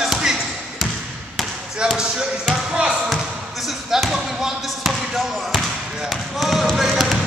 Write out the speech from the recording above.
His feet. See how he's not crossing. That's what we want, this is what we don't want. Yeah. Oh,